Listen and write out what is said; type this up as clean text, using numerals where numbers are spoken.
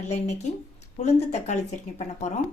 இன்றைக்கி உளுந்து தக்காளி சட்னி பண்ண போகிறோம்.